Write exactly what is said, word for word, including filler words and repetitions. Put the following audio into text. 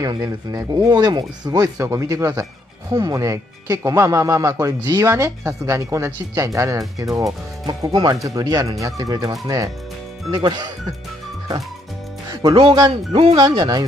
読んでるんですね。おー、でもすごいっすよ。これ見てください。本もね、結構、まあまあまあまあ、これ字はね、さすがにこんなちっちゃいんであれなんですけど、まあ、ここまでちょっとリアルにやってくれてますね。で、これこれ老眼、老眼じゃないん